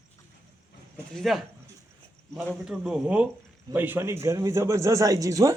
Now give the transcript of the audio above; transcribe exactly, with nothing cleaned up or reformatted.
ભત્રીજા, મારો બેટો ડોહો પૈસાની ગરમી જબરજસ્ત આવી ગઈ છે હો.